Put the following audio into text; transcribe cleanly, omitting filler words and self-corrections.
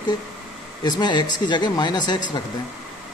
कि इसमें x की जगह -x रख दें।